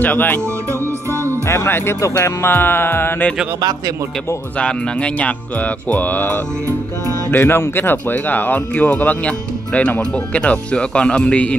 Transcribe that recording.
Chào các anh. Em lại tiếp tục em lên cho các bác thêm một cái bộ dàn nghe nhạc của Denon kết hợp với cả Onkyo các bác nhé. Đây là một bộ kết hợp giữa con âm ly.